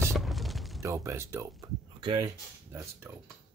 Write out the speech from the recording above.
Dope as dope. Okay? That's dope.